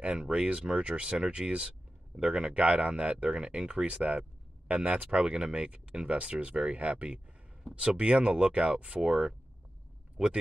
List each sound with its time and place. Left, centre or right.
0.3 s speech: right
5.1 s speech: centre